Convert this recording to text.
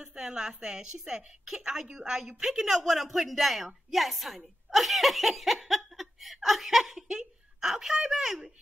Sister-in-law said, she said, are you picking up what I'm putting down? Yes, honey. Okay. Okay. Okay, baby.